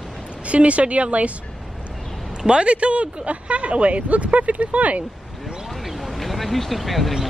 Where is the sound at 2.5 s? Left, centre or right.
Right.